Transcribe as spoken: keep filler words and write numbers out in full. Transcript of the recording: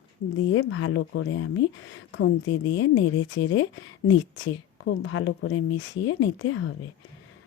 দিয়ে ভালো করে আমি খুন্তি দিয়ে নেড়ে চেড়ে নিচ্ছি। খুব ভালো করে মিশিয়ে নিতে হবে।